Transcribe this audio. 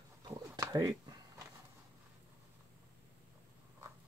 Pull it tight.